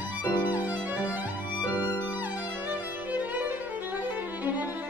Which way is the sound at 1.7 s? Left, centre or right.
Left.